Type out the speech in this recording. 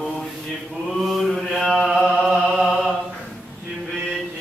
Și pururea și în vecii.